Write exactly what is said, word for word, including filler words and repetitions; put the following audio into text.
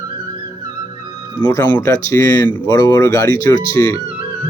মোটা মোটা চেন, বড় বড় গাড়ি চড়ছে।